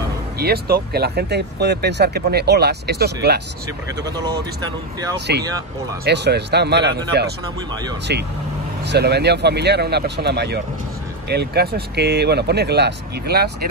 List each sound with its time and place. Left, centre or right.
0.4 s speech: right
4.0 s speech: centre
5.1 s speech: right
5.4 s speech: centre
6.0 s speech: right